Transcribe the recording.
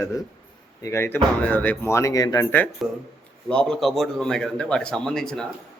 ఇక అయితే మనం రేపు మార్నింగ్ ఏంటంటే లోపల కబోర్డులు ఉన్నాయి కదండి, వాటికి సంబంధించిన.